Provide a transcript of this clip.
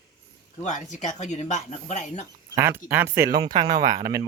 คือว่าสิกาเขาอยู่ในบ้านนะก็บ่ได้เนาะ อาร์ตเสร็จลงทางหน้าหวานะแม่น